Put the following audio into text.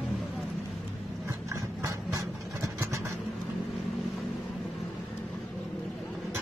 (no speech)